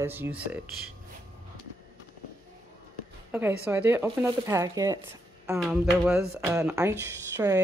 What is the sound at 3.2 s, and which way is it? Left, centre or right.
Speech, centre.